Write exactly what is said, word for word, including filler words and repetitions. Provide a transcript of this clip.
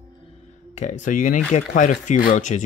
Okay, so you're gonna get quite a few roaches.